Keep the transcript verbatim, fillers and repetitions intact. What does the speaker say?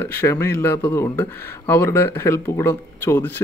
ക്ഷമയില്ലാത്തത് കൊണ്ട് അവരുടെ ഹെൽപ്പ് കൂടെ ചോദിച്ച്.